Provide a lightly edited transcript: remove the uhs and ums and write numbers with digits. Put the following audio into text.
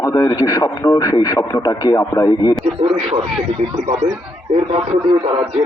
মহোদয়ের যে স্বপ্ন, সেই স্বপ্নটাকে আমরা এগিয়ে যে পরিসর সেটি বৃদ্ধি পাবে। এর মধ্য দিয়ে তারা যে